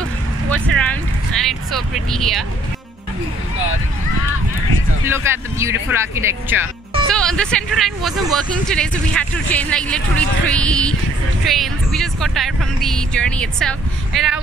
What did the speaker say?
What's around, and it's so pretty here. Look at the beautiful architecture. So the central line wasn't working today, so we had to change like literally 3 trains. We just got tired from the journey itself, and now